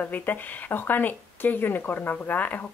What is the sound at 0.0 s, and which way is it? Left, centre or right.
Speech, left.